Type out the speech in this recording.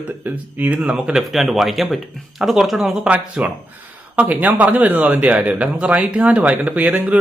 രീതിയിൽ നമുക്ക് left hand വായിക്കാൻ പറ്റും. അത് കുറച്ചുകൂടെ നമുക്ക് പ്രാക്ടീസ് വേണം. ഓക്കെ, ഞാൻ പറഞ്ഞു വരുന്നത് അതിന്റെ കാര്യമല്ല. നമുക്ക് റൈറ്റ് ഹാൻഡ് വായിക്കേണ്ട. ഇപ്പോൾ ഏതെങ്കിലും.